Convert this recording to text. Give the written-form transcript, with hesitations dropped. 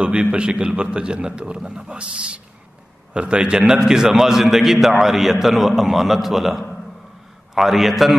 توبې په شکل برته جنت ته ورننه باسي. ورته جنت کې زما زندگی د عاریتن و امانت ولا. عاریتن.